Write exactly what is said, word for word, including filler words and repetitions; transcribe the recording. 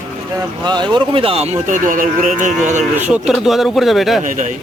এটা ভাই ওরকমই দাম, হয়তো দু হাজার উপরে, দু হাজার। সত্তর দু হাজার উপরে যাবে এটা। এটাই।